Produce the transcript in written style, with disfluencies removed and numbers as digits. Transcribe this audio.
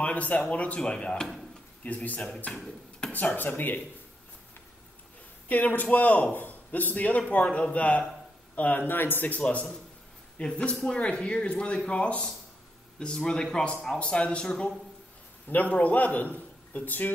Minus that 102 I got gives me 72. Sorry, 78. Okay, number 12. This is the other part of that 9-6 lesson. If this point right here is where they cross, this is where they cross outside the circle. Number 11, the two